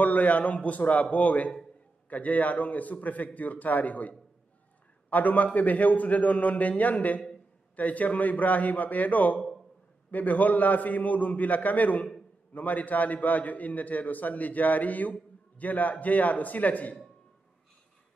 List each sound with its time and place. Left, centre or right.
0.0 s a man's voice: left